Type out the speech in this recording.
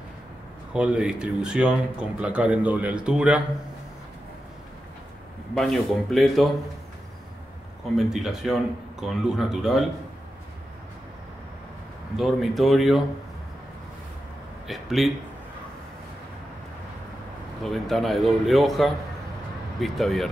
Hall de distribución con placar en doble altura. Baño completo con ventilación con luz natural. Dormitorio, split, dos ventanas de doble hoja, vista abierta.